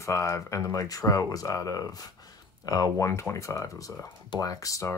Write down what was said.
5, and the Mike Trout was out of 125. It was a black star.